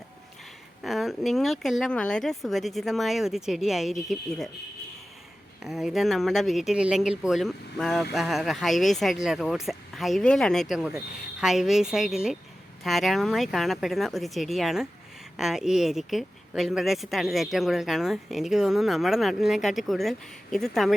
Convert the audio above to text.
നിങ്ങൾക്കെല്ലാം വളരെ സുപരിചിതമായ ഒരു ചെടിയായിരിക്കും ഇത്. ഇത് നമ്മുടെ വീട്ടിലില്ലെങ്കിൽ പോലും ഹൈവേ സൈഡിലെ ഹൈവേയിലാണ് ഏറ്റവും കൂടുതൽ. ഹൈവേ സൈഡിൽ ധാരാളമായി കാണപ്പെടുന്ന ഒരു ചെടിയാണ് ഈ എരിക്ക്. വെളിമ്പ്രദേശത്താണ് ഇത് ഏറ്റവും കൂടുതൽ കാണുന്നത്. എനിക്ക് തോന്നുന്നു നമ്മുടെ നാട്ടിനെക്കാട്ടി കൂടുതൽ ഇത് തമിഴ്.